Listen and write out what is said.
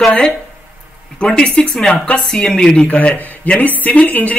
का है, 26 में आपका CMED का है, यानी सिविल इंजीनियरिंग।